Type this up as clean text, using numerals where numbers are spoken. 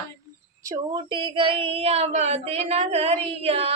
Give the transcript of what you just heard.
छूट गई अवध नगरिया।